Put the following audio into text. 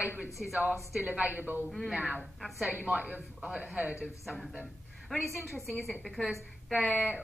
Fragrances are still available now, so you might have heard of some of them. I mean, it's interesting, isn't it? Because they're